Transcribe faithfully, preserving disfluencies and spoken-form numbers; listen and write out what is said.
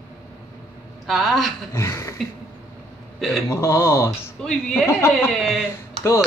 Ah. Hermoso. Muy bien. Todo.